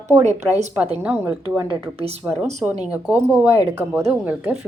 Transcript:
கப்போடைய price பார்த்திங்கன்னா உங்களுக்கு 200 rupees வரும். ஸோ நீங்கள் கோம்போவாக எடுக்கும்போது உங்களுக்கு